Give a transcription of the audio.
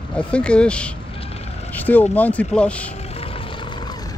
I think it is still 90 plus.